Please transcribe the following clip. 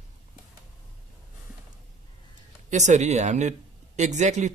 यसरी हामीले एक्ज्याक्टली।